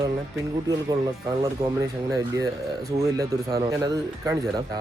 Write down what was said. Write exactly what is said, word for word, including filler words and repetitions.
പെൺകുട്ടികൾക്കുള്ള colour combination അങ്ങനെ വലിയ സുഖമില്ലാത്തൊരു സാധനമാണ്. ഞാനത് കാണിച്ചു തരാം.